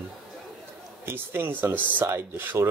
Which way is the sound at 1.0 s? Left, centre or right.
Right.